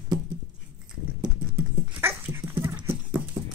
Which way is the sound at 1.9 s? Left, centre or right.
Centre.